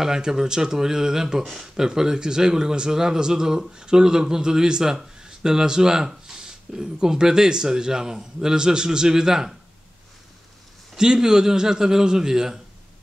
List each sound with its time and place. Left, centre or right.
0.0 s speech: centre
11.0 s speech: centre